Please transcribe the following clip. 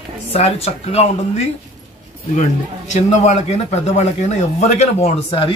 శారీ చక్కగా ఉంటుంది. ఇదిగోండి, చిన్న వాళ్ళకైనా పెద్ద వాళ్ళకైనా ఎవరికైనా బాగుంటుంది శారీ.